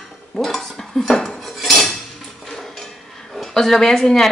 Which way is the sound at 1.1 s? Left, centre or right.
Centre.